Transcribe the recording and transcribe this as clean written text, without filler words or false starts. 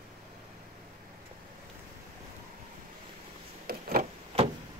(no speech)